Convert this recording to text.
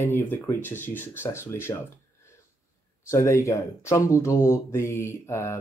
Any of the creatures you successfully shoved. So there you go. Trumbleder, the